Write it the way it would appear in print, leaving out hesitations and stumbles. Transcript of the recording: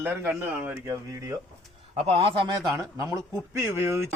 എല്ലാവരും കണ്ടു കാണുമായിരിക്കും ആ വീഡിയോ. അപ്പോൾ ആ സമയത്താണ് നമ്മൾ കുപ്പി ഉപയോഗിച്ച്.